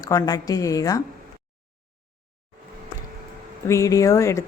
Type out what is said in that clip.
Contact ചെയ്യുക. Video എടുത്ത്.